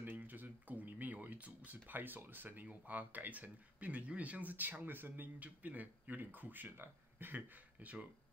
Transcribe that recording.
音，就是鼓里面有一组是拍手的声音，我把它改成变得有点像是枪的声音，就变得有点酷炫啦，也就。